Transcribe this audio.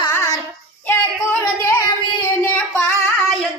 એ કુળદેવીને પાય.